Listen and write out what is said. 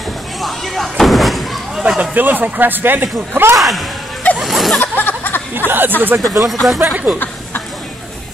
He's like the villain from Crash Bandicoot. Come on! He does. He looks like the villain from Crash Bandicoot.